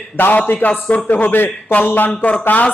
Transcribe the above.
দাওয়াতি কাজ করতে হবে, কল্যাণকর কাজ।